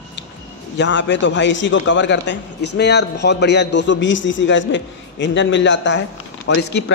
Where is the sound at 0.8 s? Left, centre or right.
Left.